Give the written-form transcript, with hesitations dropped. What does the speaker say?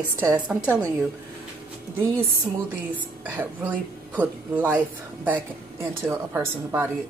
Test. I'm telling you, these smoothies have really put life back into a person's body.